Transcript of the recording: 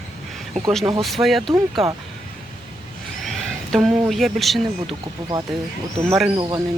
У кожного своя думка, тому я більше не буду купувати ото мариноване.